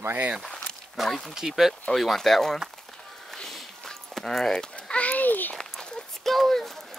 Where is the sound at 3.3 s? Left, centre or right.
Centre.